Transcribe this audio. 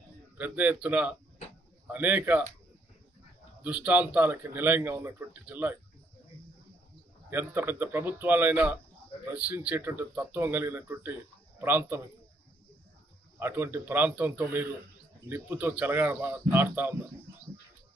పెద్ద ఎత్తున అనేక దృష్టాంతాలకి నిలయంగా ఉన్నటువంటి జిల్లా ఇది. ఎంత పెద్ద ప్రభుత్వాలైనా ప్రశ్నించేటువంటి తత్వం కలిగినటువంటి ప్రాంతం ఇది. అటువంటి ప్రాంతంతో మీరు నిప్పుతో చెలగా ఆడుతా ఉన్నారు.